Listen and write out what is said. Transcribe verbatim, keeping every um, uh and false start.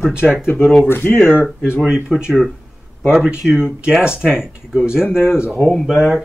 Protected, but over here is where you put your barbecue gas tank. It goes in there, there's a hole in back.